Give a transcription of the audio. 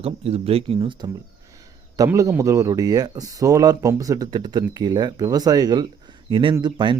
இது breaking news Tamil. தமிழக முதல்வருடைய solar pump set திட்டத்தின் கீழே விவசாயிகள் இணைந்து பயன்.